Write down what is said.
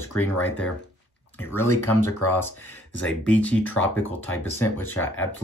Screen right there. It really comes across as a beachy tropical type of scent, which I absolutely